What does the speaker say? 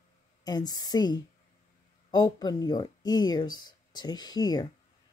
and see. Open your ears to hear.